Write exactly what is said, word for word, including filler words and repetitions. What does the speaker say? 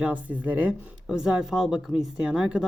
Sizlere. Özel fal bakımı isteyen arkadaşlar.